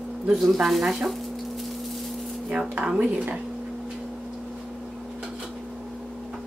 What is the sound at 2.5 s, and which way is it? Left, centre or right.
Speech, centre.